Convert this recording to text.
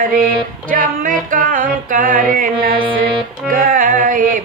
जम कंकर नस गए।